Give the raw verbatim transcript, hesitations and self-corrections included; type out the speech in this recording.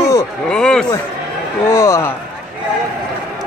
Porra.